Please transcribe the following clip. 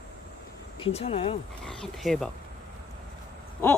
괜찮아요. 대박.